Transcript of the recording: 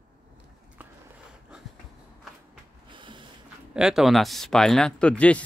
Это у нас спальня. Тут 10